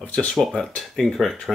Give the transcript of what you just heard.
I've just swapped that incorrect